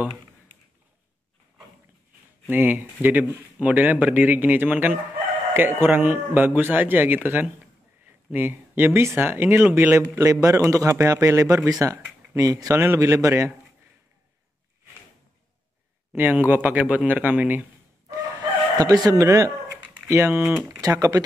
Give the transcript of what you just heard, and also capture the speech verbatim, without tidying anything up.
Nih, jadi modelnya berdiri gini, cuman kan kayak kurang bagus aja gitu kan. Nih, ya bisa, ini lebih lebar untuk H P H P lebar bisa. Nih, soalnya lebih lebar ya. Ini yang gua pakai buat ngerekam ini. Tapi sebenarnya yang cakep itu